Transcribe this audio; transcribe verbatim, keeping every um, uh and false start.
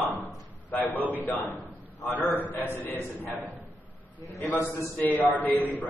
Thy will be done, on earth as it is in heaven. Give us this day our daily bread.